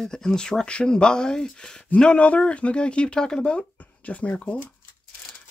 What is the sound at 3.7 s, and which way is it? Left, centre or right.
Speech, left.